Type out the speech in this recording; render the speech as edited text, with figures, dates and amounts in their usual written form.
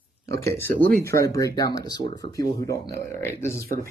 Okay, so let me try to break down my disorder for people who don't know it, all right? This is for the